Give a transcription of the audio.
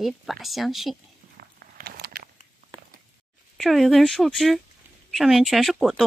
没法相信。这儿有根树枝，上面全是果冻。